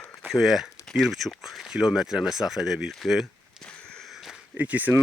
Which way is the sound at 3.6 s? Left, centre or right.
Centre.